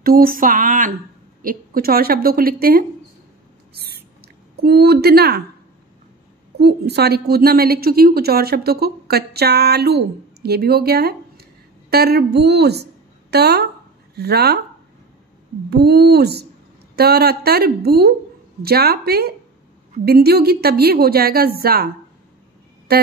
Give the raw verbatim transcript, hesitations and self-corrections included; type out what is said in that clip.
तूफान। एक कुछ और शब्दों को लिखते हैं। कूदना, कू सॉरी कूदना मैं लिख चुकी हूँ, कुछ और शब्दों को। कचालू, ये भी हो गया है। तरबूज, त र बूज, त र तर बू, जा पे बिंदी होगी तब ये हो जाएगा जा।